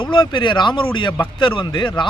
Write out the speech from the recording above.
எவ்வளோ பெரிய ராமருடைய பக்தர் வந்து.